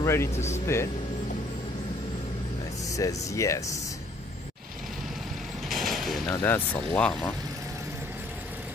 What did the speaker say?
Ready to spit? It says yes. Okay, now that's a llama.